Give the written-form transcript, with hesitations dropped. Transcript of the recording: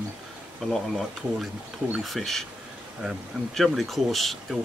A lot of like poorly fish, and generally coarse, ill.